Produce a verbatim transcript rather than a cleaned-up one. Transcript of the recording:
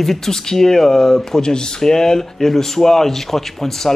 Évite tout ce qui est euh, produits industriels. Et le soir, il dit, je crois qu'il prend une salade.